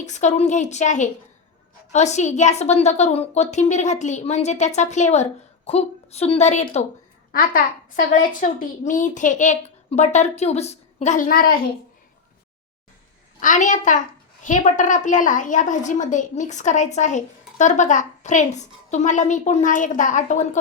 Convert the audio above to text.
Mix करून घ्यायची आहे. अशी गॅस बंद करून कोथिंबीर घातली म्हणजे त्याचा फ्लेवर खूप सुंदर येतो. आता सगळ्यात शेवटी मी इथे एक बटर क्यूब्स घालणार आहे आणि आता हे बटर आपल्याला या भाजीमध्ये मिक्स करायचं आहे. तर बघा फ्रेंड्स, तुम्हाला मी पुन्हा एकदा आठवण.